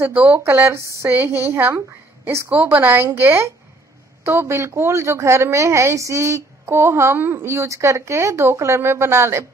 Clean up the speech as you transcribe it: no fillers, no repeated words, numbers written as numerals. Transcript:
दो कलर से ही हम इसको बनाएंगे। तो बिल्कुल जो घर में है इसी को हम यूज करके दो कलर में बना ले।